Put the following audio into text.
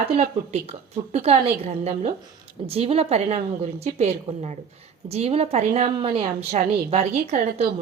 జాతుల పుట్టుక అనే గ్రంథంలో జీవుల పరిణామం గురించి పేర్కొన్నాడు. జీవుల పరిణామం అనే అంశాన్ని వర్గీకరణతో.